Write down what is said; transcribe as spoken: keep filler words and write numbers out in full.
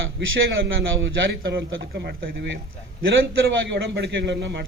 ವಿಷಯಗಳನ್ನು ನಾವು ಜಾರಿ ತರುವಂಥದ್ದಕ್ಕೆ ಮಾಡ್ತಾ ಇದ್ದೀವಿ. ನಿರಂತರವಾಗಿ ಒಡಂಬಡಿಕೆಗಳನ್ನು ಮಾಡ್ತಾ.